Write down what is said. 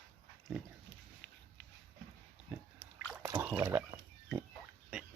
นี่ โอ้ไปละ นี่